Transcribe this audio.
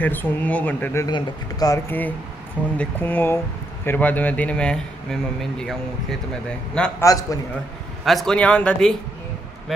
फिर सोऊंगा घंटे डेढ़ घंटा फटकार के, फोन देखूंगा। फिर बाद में दिन में मैं मम्मी ने ले आऊँगा खेत में ते ना। आज कोनी आवे, आज कोनी आवे दादी। मैं।